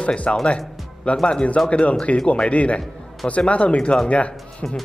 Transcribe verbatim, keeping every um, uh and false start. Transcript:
Phẩy sáu này. Và các bạn nhìn rõ cái đường khí của máy đi này, nó sẽ mát hơn bình thường nha.